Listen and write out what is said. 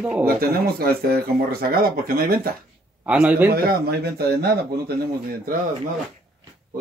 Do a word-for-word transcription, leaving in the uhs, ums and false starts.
La tenemos este, como rezagada porque no hay venta. Ah, no hay venta. No hay venta de nada, pues no tenemos ni entradas, nada.